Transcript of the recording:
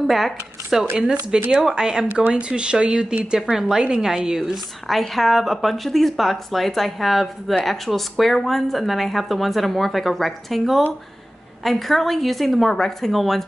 Back. So in this video, I am going to show you the different lighting I use. I have a bunch of these box lights. I have the actual square ones, and then I have the ones that are more of like a rectangle. I'm currently using the more rectangle ones.